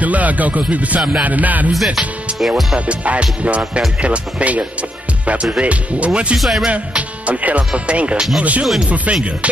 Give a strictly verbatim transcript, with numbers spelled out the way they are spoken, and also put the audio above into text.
Love, Gold Coast People, Top ninety-nine. Who's this? Yeah, what's up? It's Isaac. You know what I'm saying? I'm chilling for Finger. Represent. What you say, man? I'm chilling for Finger. You oh, chilling for Finger?